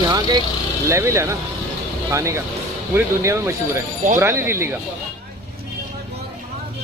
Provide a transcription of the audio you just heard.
यहाँ का एक लेवल है ना खाने का, पूरी दुनिया में मशहूर है, पुरानी दिल्ली का।